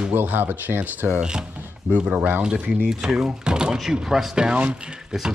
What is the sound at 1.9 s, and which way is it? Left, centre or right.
Speech, right.